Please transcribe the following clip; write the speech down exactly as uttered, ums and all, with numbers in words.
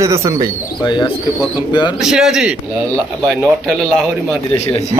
দিতেছেন ভাই? ভাই আজকে প্রথম পেয়ার সিরাজি। ভাই নটটা হলো লাহোরি, মাদিরা সিরাজি।